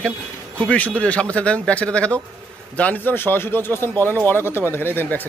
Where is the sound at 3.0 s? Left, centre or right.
Left.